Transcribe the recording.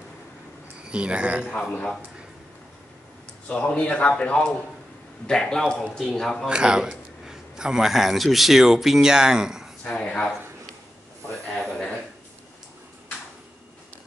นี่นะฮะ ไม่ได้ทำครับ ส่วนห้องนี้นะครับเป็นห้องแดกเหล้าของจริงครับห้อง ครับ นี้ ทำอาหารชิวๆปิ้งย่าง ใช่ครับเปิดแอร์ก่อนนะ